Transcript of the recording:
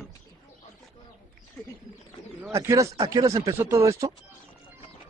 ¿A qué horas empezó todo esto?